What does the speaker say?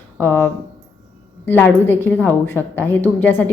लाडू देखील खाऊ शकता. हे तुमच्यासाठी.